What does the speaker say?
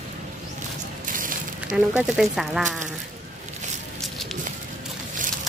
อันนู้นก็จะเป็นศาลา